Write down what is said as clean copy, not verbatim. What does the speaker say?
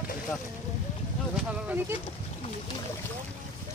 Ito.